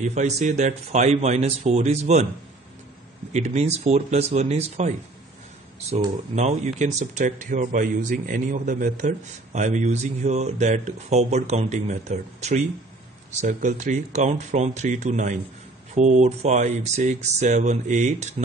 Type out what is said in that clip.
If I say that 5 minus 4 is 1, it means 4 plus 1 is 5. So now you can subtract here by using any of the method. I am using here that forward counting method. 3, circle 3, count from 3 to 9. 4, 5, 6, 7, 8,